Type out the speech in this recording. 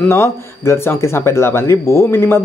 0, gratis ongkir sampai 8.000, minimal.